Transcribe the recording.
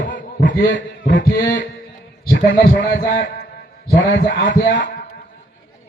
रुकिये, रुकिये. सिकंदर सोडायचा आहे, सोडायचा. आत या.